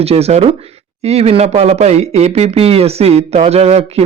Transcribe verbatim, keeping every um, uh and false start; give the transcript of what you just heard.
చేశారు. ఈ విన్నపాలపై ఏపీపీఎస్సి తాజాగా.